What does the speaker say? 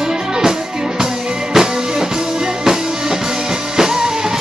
Look your way, and you couldn't do the same.